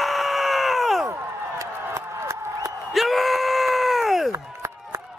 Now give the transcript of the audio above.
Jawohl!